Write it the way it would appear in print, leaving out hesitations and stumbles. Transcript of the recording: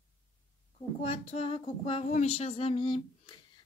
Coucou à toi, coucou à vous mes chers amis.